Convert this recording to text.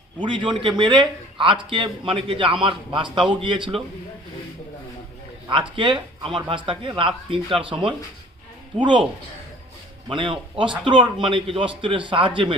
20 জনকে মেরে আজকে মানে কি যে আমার ভাস্তাও গিয়েছিল, আজকে আমার ভাস্তাকে রাত 3টার সময় পুরো মানে অস্ত্র মানে কি যে অস্ত্রের সাহায্যে মেরে।